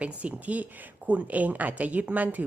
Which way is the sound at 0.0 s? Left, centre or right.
Right.